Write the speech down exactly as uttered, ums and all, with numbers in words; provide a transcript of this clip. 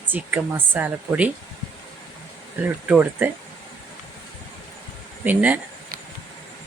Chicken മസാലപ്പൊടി ഇട്ട് കൊടുത്ത് പിന്നെ.